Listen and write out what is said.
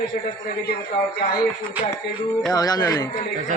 षटक प्रगतीपथावरती आहे. पुढचा चेंडू. Ya, jangan nih.